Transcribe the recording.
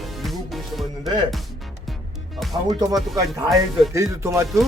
7그루 심었는데 방울토마토까지 다 해서 대주토마토.